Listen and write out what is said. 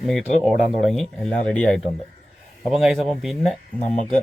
Metre ഓടാൻ തുടങ്ങി, എല്ലാം റെഡി ആയിട്ടുണ്ട്. അപ്പം ഗൈസ്, അപ്പം പിന്നെ നമുക്ക്